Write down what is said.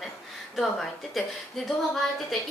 ドアが開いてて、でドアが開いてて。